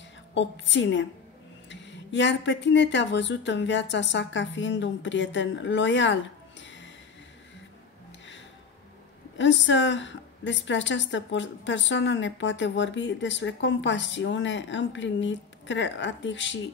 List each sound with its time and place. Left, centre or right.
0.3 s a woman's voice: left
6.6 s a sound: left
9.4 s a woman's voice: left